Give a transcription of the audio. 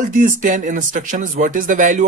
These 10 instructions, what is the value